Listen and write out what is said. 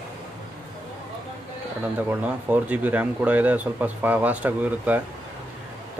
ಕಾರ್ಡನ್ನು ತಗೊಳ್ಳೋಣ. 4 GB RAM ಕೂಡ ಇದೆ, ಸ್ವಲ್ಪ ಫಾಸ್ಟಾಗೂ ಇರುತ್ತೆ.